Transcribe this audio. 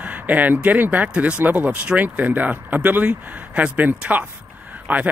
And getting back to this level of strength and ability has been tough. I've